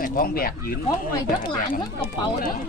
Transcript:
ของแบกยืน ของไว้ทั้งหลานทั้งกระเป๋าทั้ง